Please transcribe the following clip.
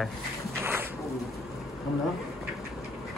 Không nữa.